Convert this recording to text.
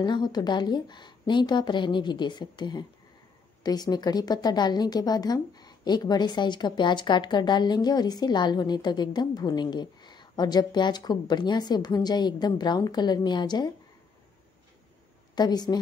हो तो डालिए, नहीं तो आप रहने भी दे सकते हैं। तो इसमें कढ़ी पत्ता डालने के बाद हम एक बड़े साइज का प्याज काट कर डाल लेंगे और इसे लाल होने तक एकदम भूनेंगे। और जब प्याज खूब बढ़िया से भुन जाए, एकदम ब्राउन कलर में आ जाए, तब इसमें।